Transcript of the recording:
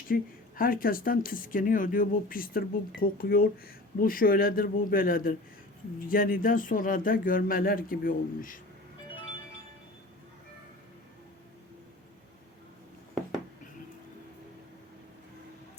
Ki herkesten tiskiniyor diyor, bu pistir, bu kokuyor, bu şöyledir, bu böyledir. Yeniden sonra da görmeler gibi olmuş.